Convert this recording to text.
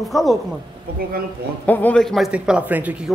Vou ficar louco, mano. Vou colocar no ponto. Vamos ver o que mais tem aqui pela frente aqui.